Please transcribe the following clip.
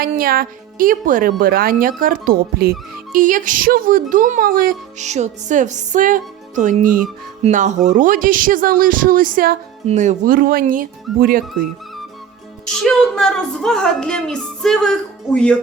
І перебирання картоплі. І якщо ви думали, що це все, то ні. На городі ще залишилися невирвані буряки. Ще одна розвага для місцевих, у